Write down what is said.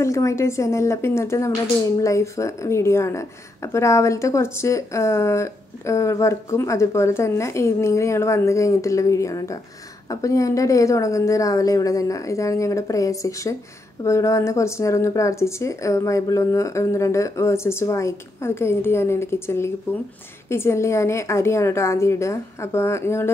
Welcome back to channel. അപ്പോൾ ഇന്നത്തെ നമ്മുടെ day in life video ആണ്. അപ്പോൾ രാവിലത്തെ കുറച്ച് വർക്കും അതുപോലെ തന്നെ ഈവനിങ്ങിൽ ഞങ്ങൾ വന്നു കഴിഞ്ഞിട്ടുള്ള വീഡിയോ ആണ് കേട്ടോ. അപ്പോൾ ഞാൻ എന്റെ ഡേ തുടങ്ങുന്നത് രാവിലെ ഇവിടെ തന്നെ. ഇതാണ് ഞങ്ങളുടെ പ്രെയർ സെക്ഷൻ. അപ്പോൾ ഇവിടെ വന്ന് കുറച്ച് നേരം ഒന്ന് പ്രാർത്ഥിച്ച് ബൈബിളൊന്ന് ഒന്ന് രണ്ട് വേഴ്സസ് വായിക്കും. അത് കഴിഞ്ഞിട്ട് ഞാൻ എന്റെ കിച്ചണിലേക്ക് പോകും. കിച്ചണിൽ ഞാൻ അരിയാണ് കേട്ടോ ആദ്യം ഇടുക. അപ്പോൾ ഞങ്ങൾ